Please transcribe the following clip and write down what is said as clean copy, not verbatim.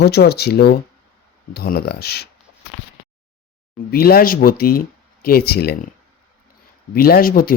সহচর ছিল ধনদাস। বিলাসবতী কে ছিলেন? বিলাসবতী।